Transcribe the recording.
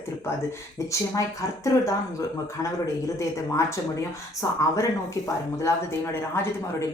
திருப்பாது. நிச்சயமாய் கர்த்தர் தான் உங்க கணவருடைய இருதயத்தை மாற்ற முடியும். ஸோ அவரை நோக்கி பாருங்க. முதலாவது தேவனுடைய ராஜ்யத்தும் அவருடைய